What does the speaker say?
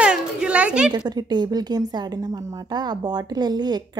You like it? ఇంకా కొన్ని table games ఆడినాం అనమాట. ఆ బాటిల్ వెళ్ళి ఎక్కడ.